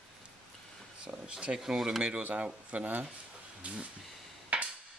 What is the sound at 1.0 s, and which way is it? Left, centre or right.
Speech, right.